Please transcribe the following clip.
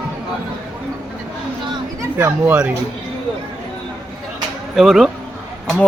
ఇది అమ్మవారి ఎవరు?